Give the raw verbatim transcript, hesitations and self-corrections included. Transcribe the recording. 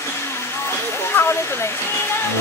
How ito na.